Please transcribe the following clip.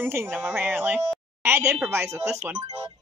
Kingdom, apparently. I had to improvise with this one.